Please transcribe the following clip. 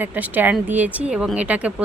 একটা স্ট্যান্ড দিয়েছি এবং এটাকে।